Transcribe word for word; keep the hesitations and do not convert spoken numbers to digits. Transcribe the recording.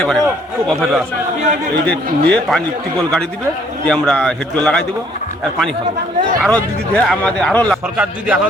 পারে না, খুব অভাবে আছে। এই যে নিয়ে পানি টিউবওয়েল গাড়ি দিবে, দিয়ে আমরা হেডগুলো লাগাই দেবো আর পানি খাবো। আরও যদি দেয় আমাদের আরও সরকার যদি আরও।